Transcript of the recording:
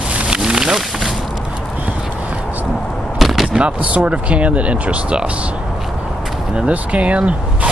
Nope. It's not the sort of can that interests us. And then this can.